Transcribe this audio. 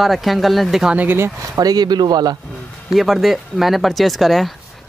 रखे हैं अंकल ने दिखाने के लिए। और एक ये ब्लू वाला, ये पर्दे मैंने परचेज़ करे हैं।